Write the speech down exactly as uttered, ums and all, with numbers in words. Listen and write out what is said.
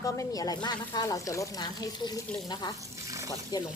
ก็ไม่มีอะไรมากนะคะ เราจะลดน้ำให้ชุ่มนิดนึงนะคะ ก่อนที่จะลง